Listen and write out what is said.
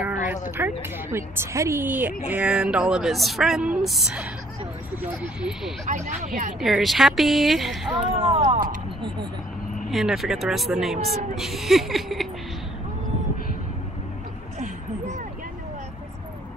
Are at the park with Teddy and all of his friends. There's Happy. And I forget the rest of the names.